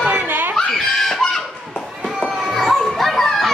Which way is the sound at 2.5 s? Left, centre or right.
Centre.